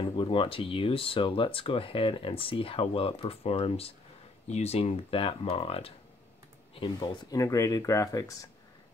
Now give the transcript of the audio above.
Would want to use. So let's go ahead and see how well it performs using that mod in both integrated graphics.